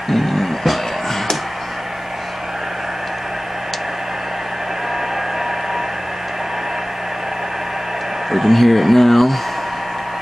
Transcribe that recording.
And we can hear it now.